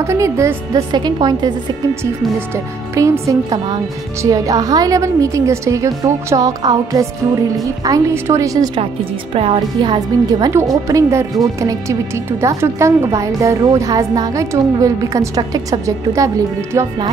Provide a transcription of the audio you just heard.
Not only this, the second point is the Sikkim Chief Minister Prem Singh Tamang chaired a high-level meeting yesterday to chalk out rescue, relief and restoration strategies. Priority has been given to opening the road connectivity to the Chutung, while the road has Naga-Tung will be constructed subject to the availability of land.